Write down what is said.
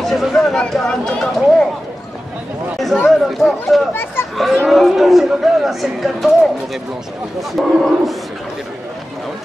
Deuxième gland à 44 euros. Les arènes portent le deuxième gland à 50 euros. Blanche.